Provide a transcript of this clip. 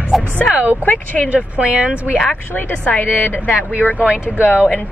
So, quick change of plans. We actually decided that we were going to go and